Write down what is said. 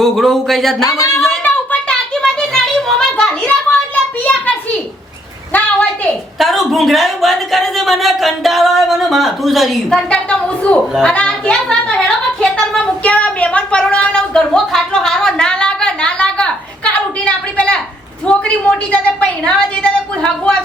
ઘોઘરો હું કઈ જાત ના મળી જાય. ના હોય તો ઉપર ટાંકીમાંથી નળી મોંમાં ઘાલી રાખો એટલે પિયા કરશી. ના હોય તે. તારું ભૂંગળાયું બંધ કરે છે, મને કંટાળો આવે, મને માથું સર્યું. કંટાળ તો હું છું. અને આ કે છે તો હેડો કે ખેતરમાં મૂક્યા મહેમાન પરુણા આવે ને ઘરમાં ખાટલો હારો ના લાગે, ના લાગે. કાલ ઉઠીને આપણી પેલા છોકરી મોટી થશે, પૈણાવા જઈ તો કોઈ હગું.